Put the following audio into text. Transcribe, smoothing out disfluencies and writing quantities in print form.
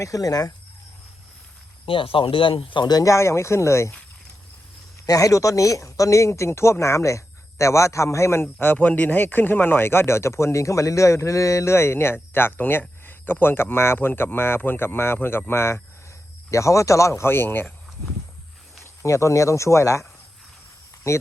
ไม่ขึ้นเลยนะ เนี่ย2 เดือน2 เดือนหญ้าก็ยังไม่ขึ้นเลย เนี่ยให้ดูต้นนี้ ต้นนี้จริงๆท่วมน้ำเลย แต่ว่าทำให้มันพรวนดินให้ขึ้นมาหน่อยก็เดี๋ยวจะพรวนดินขึ้นมาเรื่อยๆเรื่อยๆเนี่ยจากตรงเนี้ยก็พรวนกลับมาพรวนกลับมาพรวนกลับมาพรวนกลับมา เดี๋ยวเขาก็จะรอดของเขาเองเนี่ย เนี่ยต้นนี้ต้องช่วยละ